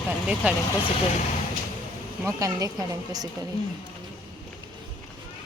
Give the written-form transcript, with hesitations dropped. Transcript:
મકાન દેખાડે પછી કરી, મકાન દેખાડે પછી કરી.